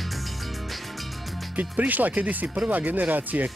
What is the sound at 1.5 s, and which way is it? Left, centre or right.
Speech, right.